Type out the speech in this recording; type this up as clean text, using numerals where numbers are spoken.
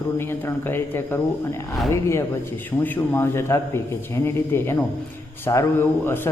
નિયંત્રણ કઈ રીતે કરવું અને આવી ગયા પછી શું શું માવજત આપવી કે જેની લીધે એનું સારું એવું અસર.